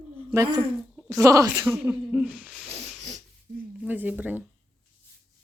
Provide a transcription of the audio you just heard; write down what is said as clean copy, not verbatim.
Дай Злату. Ми зібрані.